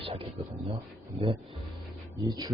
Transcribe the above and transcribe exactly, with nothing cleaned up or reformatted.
시작했거든요. 근데 이 출